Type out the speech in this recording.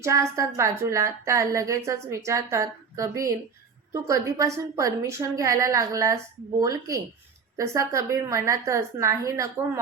असतात बाजूला, त्या लगेचच विचारतात, कबीर, तू कधीपासून परमिशन घ्यायला लागलास? बोल की. तसा कबीर मनातच नाही नको.